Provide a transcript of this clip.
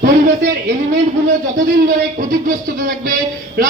পরিবেশের এলিমেন্টগুলো যতদিন ধরে ক্ষতিগ্রস্ত হতে থাকবে।